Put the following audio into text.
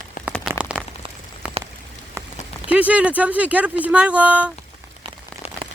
길수이는 점수이 괴롭히지 말고.